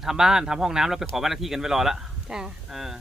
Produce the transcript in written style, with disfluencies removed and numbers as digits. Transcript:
ทำบ้านทำห้องน้ำแล้วไปขอบ้านเลขที่กันไว้รอละ จ้ะ เออ